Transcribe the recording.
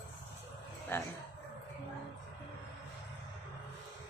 Bye.